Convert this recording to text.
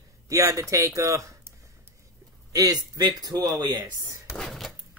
The Undertaker is victorious.